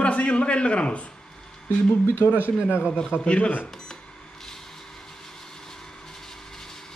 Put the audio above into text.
Burası yıllık 50 gram olsun. Biz bu bir tona şimdi ne kadar katacağız? 20 gram.